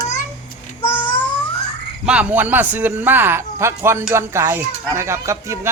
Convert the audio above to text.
มาม่วนมาซืนมาพักผ่อนหย่อนกายนะครับกับทีมงาน